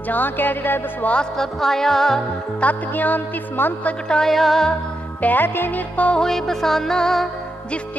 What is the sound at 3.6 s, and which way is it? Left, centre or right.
Speech, left.